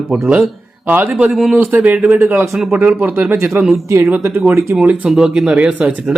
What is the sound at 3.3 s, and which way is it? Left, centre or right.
Speech, right.